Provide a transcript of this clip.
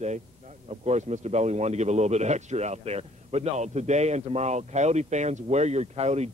Day. Of course, Mr. Bellamy wanted to give a little bit extra out there. But no, today and tomorrow, Coyote fans, wear your Coyote